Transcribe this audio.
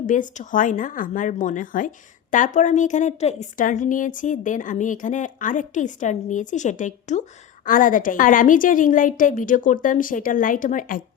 Best হয় না আমার মনে হয়। তারপর আমি এখানে একটা স্ট্যান্ড নিয়েছি, দেন আমি এখানে আরেকটা স্ট্যান্ড নিয়েছি, সেটা একটু আলাদা টাইপ। আর আমি যে রিং লাইটটায় ভিডিও করতাম সেটার লাইট আমার